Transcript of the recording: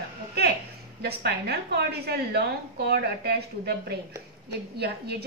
Okay, the spinal cord is a long cord attach to the brain. ये जो